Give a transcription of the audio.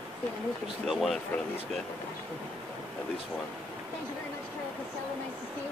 There's still one in front of this guy. At least one. Thank you very much, Carol Costello. Nice to see you.